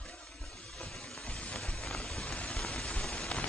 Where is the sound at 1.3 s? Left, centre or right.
Left.